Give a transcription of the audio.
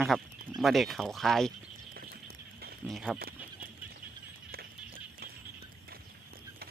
นะครับบ่ได้เข้าขาย นี่ครับ